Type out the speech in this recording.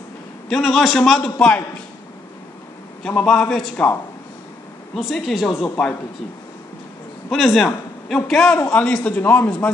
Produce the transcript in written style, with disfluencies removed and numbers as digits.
Tem um negócio chamado pipe, que é uma barra vertical. Não sei quem já usou pipe aqui. Por exemplo, eu quero a lista de nomes, mas